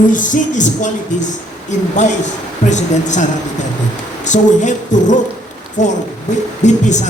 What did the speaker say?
We see these qualities in Vice President Sara Duterte. So we have to root for VP Sara.